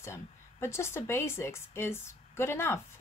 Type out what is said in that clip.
But just the basics is good enough.